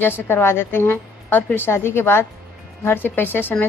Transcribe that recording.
से करवा देते हैं और फिर शादी के बाद घर से पैसे समय।